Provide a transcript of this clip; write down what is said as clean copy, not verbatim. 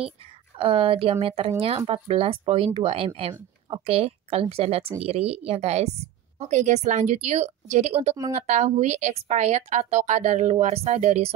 Diameternya 14,2 mm. Oke, kalian bisa lihat sendiri ya guys. Oke guys, lanjut yuk. Jadi untuk mengetahui expired atau kadaluarsa dari